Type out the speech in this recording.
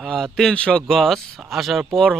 300 গজ আসার পর।